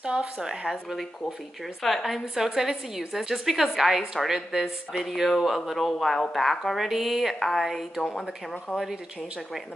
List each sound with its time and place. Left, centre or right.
0.0 s a woman's voice: right
0.4 s a woman's voice: centre
1.8 s speech: centre
2.3 s a woman's voice: centre
7.3 s a woman's voice: centre